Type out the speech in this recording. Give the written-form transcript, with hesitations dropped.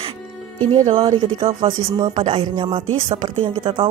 Ini adalah hari ketika fasisme pada akhirnya mati. Seperti yang kita tahu.